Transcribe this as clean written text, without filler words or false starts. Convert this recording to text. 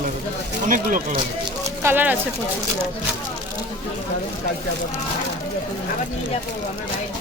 অনেকগুলো colour. Colour আছে প্রচুর।